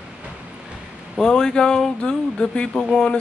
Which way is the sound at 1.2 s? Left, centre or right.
Centre.